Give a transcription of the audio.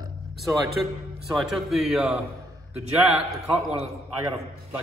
So I took the jack, the cut one of the, I got a like.